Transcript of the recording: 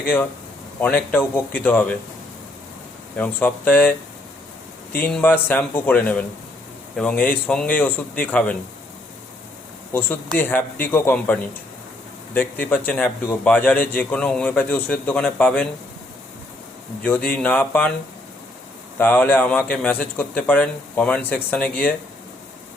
থেকে অনেকটা উপকৃত হবে। এবং সপ্তাহে 3 বার শ্যাম্পু করে নেবেন এবং এই সঙ্গেই ওষুধটি খাবেন। ওষুধটি হ্যাপডিকো কোম্পানির, দেখতেই পাচ্ছেন হ্যাপডিকো। বাজারে যে কোনো হোমিওপ্যাথি ওষুধের দোকানে পাবেন। যদি না পান তাহলে আমাকে মেসেজ করতে পারেন কমেন্ট সেকশানে গিয়ে।